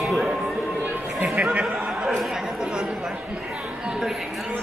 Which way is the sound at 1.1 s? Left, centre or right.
Centre.